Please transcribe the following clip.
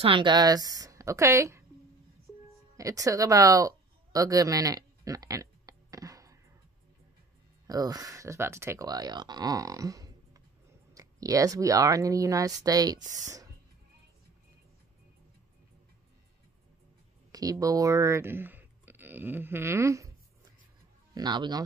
Time, guys. Okay. It took about a good minute. And oh, it's about to take a while, y'all. Yes, we are in the United States. Keyboard. Now we're gonna